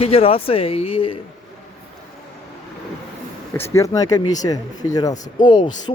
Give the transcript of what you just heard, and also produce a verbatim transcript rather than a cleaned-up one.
Федерация и экспертная комиссия федерации. О,